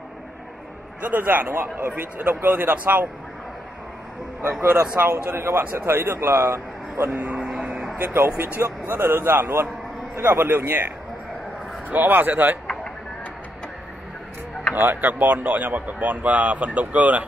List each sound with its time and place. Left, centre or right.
1.0 s speech: right
4.4 s a man's voice: right
7.1 s speech: right
7.3 s music: centre
8.0 s a man's voice: right
8.6 s a man's voice: right
11.9 s speech: right
14.8 s speech: right